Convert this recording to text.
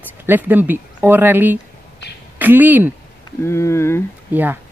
Let them be orally clean. Yeah.